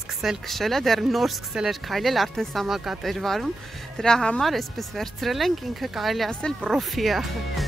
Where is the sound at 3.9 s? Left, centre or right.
Centre.